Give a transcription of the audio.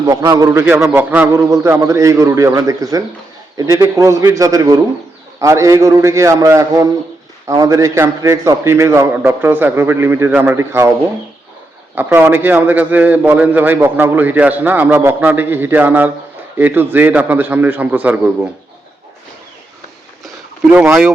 বকনা গরুটিকে আপনার বকনা গরু বলতে আমাদের এই গরুটি আপনারা দেখতেছেন, এটি একটি ক্রসবিট জাতের গরু। আর এই গরুটিকে আমরা এখন আমাদের এই ক্যাম্পটেক্স অপটিমেক্স ডক্টরস অ্যাগ্রোভেট লিমিটেডে আমরা এটি খাওয়াবো। আপনারা অনেকেই আমাদের কাছে বলেন যে ভাই বকনাগুলো হিটে আসে না, আমরা বকনাটিকে হিটে আনার A to Z আপনাদের সামনে সম্প্রচার করব। প্রিয় ভাই ও